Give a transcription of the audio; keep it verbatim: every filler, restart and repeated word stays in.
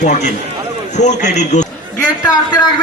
Important. Full credit goes. গেটটা আটকে রাখবে।